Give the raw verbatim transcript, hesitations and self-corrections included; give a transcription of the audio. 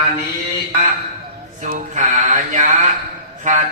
นิ สุขายะ ค